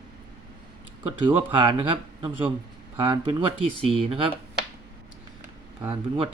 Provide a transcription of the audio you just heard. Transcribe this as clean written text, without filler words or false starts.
ก็ถือว่าผ่านนะครับท่านผู้ชมผ่านเป็นงวดที่ 4 นะครับ ผ่านเป็นงวด